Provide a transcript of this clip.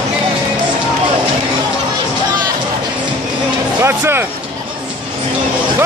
Hudson!